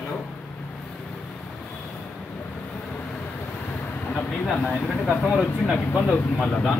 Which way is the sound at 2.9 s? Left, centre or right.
Left.